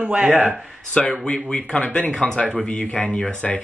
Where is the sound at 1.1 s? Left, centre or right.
Left.